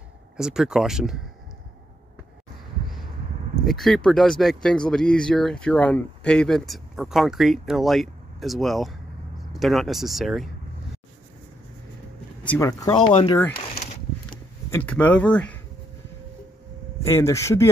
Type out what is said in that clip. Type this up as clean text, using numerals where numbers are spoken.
as a precaution. A creeper does make things a little bit easier if you're on pavement or concrete and a light as well, but they're not necessary. So you want to crawl under and come over, and there should be